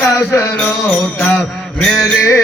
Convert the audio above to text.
સરોતા વેરે.